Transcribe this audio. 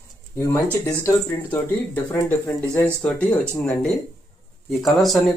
ఇవి మంచి digital print తోటి different different designs తోటి వచ్చిందండి. ఈ కలర్స్ అన్ని.